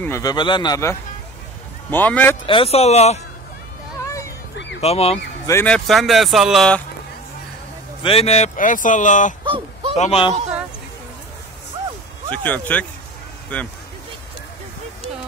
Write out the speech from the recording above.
Mi? Bebeler nerede? Muhammed el salla. Tamam. Zeynep sen de el salla. Zeynep el salla. Tamam. Çekiyorum, çek. Tamam.